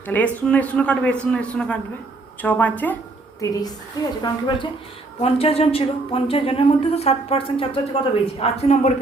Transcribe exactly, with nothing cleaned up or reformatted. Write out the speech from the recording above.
তাহলে এর শূন্য এর শূন্য কাটবে, এর শূন্য এর শূন্য কাটবে, ছ পাঁচে তিরিশ, ঠিক আছে? কারণ কী বলছে, পঞ্চাশ জন ছিল, পঞ্চাশ জনের মধ্যে তো ষাট পার্সেন্ট ছাত্রছাত্রী কত পেয়েছে? আশি নম্বর।